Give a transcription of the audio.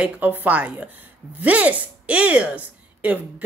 Lake of fire. This is if